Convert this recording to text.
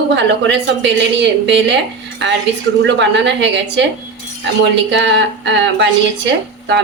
ভালো করে সব বেলে নিয়ে বেলে আর বিস্কুটগুলো বানানো হয়ে গেছে। মল্লিকা বানিয়েছে। তো।